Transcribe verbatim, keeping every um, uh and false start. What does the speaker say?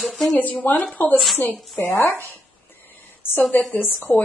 The thing is, you want to pull the snake back so that this coil